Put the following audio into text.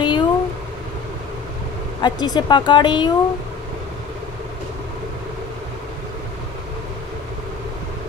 रही हूँ, अच्छे से पका रही हूँ।